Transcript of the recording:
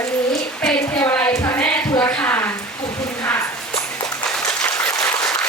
นี้เป็นเทวาลัยพระแม่ทุรคาขอบคุณค่ะ